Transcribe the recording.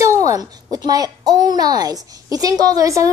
Saw him with my own eyes. You think all those other